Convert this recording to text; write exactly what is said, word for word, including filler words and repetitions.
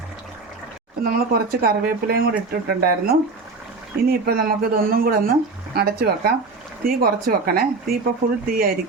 നമ്മൾ കുറച്ച് കറിവേപ്പിലയും കൂടെ ഇട്ടിട്ടുണ്ടായിരുന്നു. ഇനിയിപ്പോൾ നമുക്കിതൊന്നും കൂടെ ഒന്ന് അടച്ചു വെക്കാം. തീ കുറച്ച് വെക്കണേ. തീ ഇപ്പോൾ ഫുൾ തീ ആയിരിക്കും.